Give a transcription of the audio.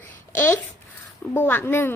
x บวก